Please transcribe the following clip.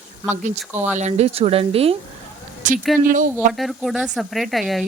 మగ్గించుకోవాలండి. చూడండి, చికెన్లో వాటర్ కూడా సపరేట్ అయ్యాయి.